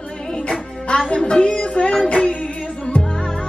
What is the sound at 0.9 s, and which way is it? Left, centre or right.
Music, left.